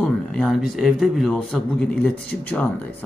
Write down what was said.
Olmuyor. Yani biz evde bile olsak bugün iletişim çağındayız.